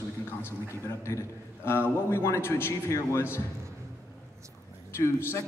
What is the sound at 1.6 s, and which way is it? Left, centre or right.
A man's voice, left.